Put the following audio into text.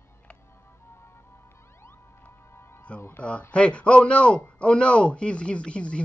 Oh, hey! Oh no! Oh no! He's.